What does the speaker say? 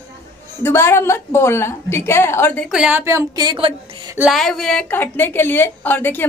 दोबारा मत बोलना, ठीक है। और देखो यहाँ पे हम केक लाए हुए हैं काटने के लिए। और देखिए।